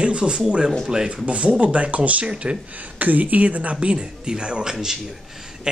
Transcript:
Heel veel voordelen opleveren. Bijvoorbeeld bij concerten kun je eerder naar binnen die wij organiseren.